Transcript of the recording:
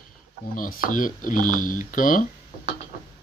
У нас є лійка.